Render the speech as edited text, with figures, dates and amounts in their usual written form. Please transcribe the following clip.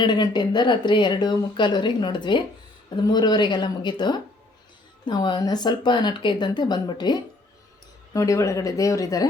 2 ಗಂಟೆಯಿಂದ ರಾತ್ರಿ 2:45ವರೆಗೆ ನೋಡಿದ್ವಿ. ಅದು 3:30ಗೆಲ್ಲ ಮುಗೀತು. ನಾವು ಸ್ವಲ್ಪ ನಾಟಕ ಇದ್ದಂತೆ ಬಂದ್ಬಿಟ್ವಿ. ನೋಡಿ, ಒಳಗಡೆ ದೇವರಿದ್ದಾರೆ.